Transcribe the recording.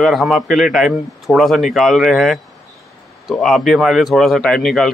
अगर हम आपके लिए टाइम थोड़ा सा निकाल रहे हैं तो आप भी हमारे लिए थोड़ा सा टाइम निकाल।